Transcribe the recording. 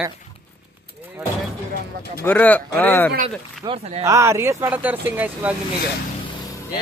ಗುರು. ಹಾ, ರೀಲ್ಸ್ ಮಾಡೋ ತೋರಿಸ್ತೀನಿ ಗೈಸ್ ಇವಾಗ ನಿಮಗೆ.